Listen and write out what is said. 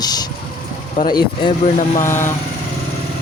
Para if ever na.